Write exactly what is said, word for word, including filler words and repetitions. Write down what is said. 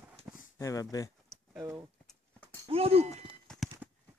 Eh vabbè. Eh, oh. Uno, due.